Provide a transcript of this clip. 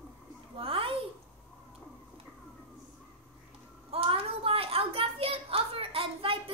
Why? Oh, I know why. I'll give you another invite.